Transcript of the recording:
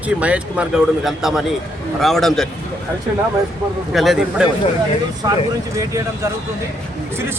మహేష్ కుమార్ గౌడ్ను కలుద్దామని రావడం జరిగింది. ఇంకా లేదు, ఇప్పుడే వచ్చింది. సార్ గురించి వెయిట్ చేయడం జరుగుతుంది.